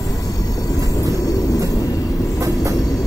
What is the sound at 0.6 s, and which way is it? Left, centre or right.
Train, left.